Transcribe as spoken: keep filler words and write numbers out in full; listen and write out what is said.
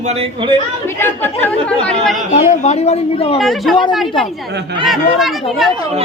মানে করে। Meet up করতে হবে সবাই বাড়ি বাড়ি গিয়ে। তাহলে বাড়ি বাড়ি মিট হবে, তাহলে সবাই বাড়ি দুয়ারে মিট বাড়ি যায়। হ্যাঁ, দুয়ারে মিট হবে।